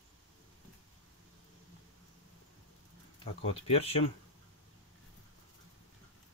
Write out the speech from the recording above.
Так вот перчим.